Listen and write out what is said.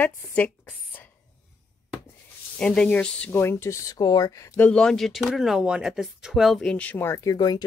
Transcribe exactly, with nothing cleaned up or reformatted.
That's six. And then you're going to score the longitudinal one at the twelve inch mark. You're going to